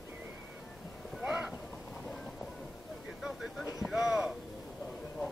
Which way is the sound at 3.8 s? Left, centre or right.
Centre.